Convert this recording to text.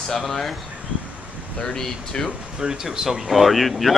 7 iron, 32. 32. So you're